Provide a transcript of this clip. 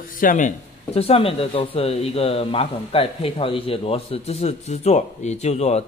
这上面的都是一个马桶盖配套的一些螺丝，这是支座，也叫做。